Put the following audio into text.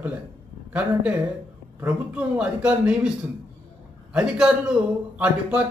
చెప్పలే. కారణం అంటే ప్రభుత్వం అధికారులు నియమిస్తుంది, అధికారులు ఆ డిపార్ట్మెంట్.